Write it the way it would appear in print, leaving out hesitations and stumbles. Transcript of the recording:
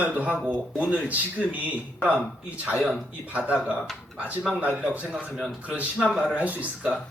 말도 하고 오늘 지금이 사람, 이 자연, 이 바다가 마지막 날이라고 생각하면 그런 심한 말을 할 수 있을까?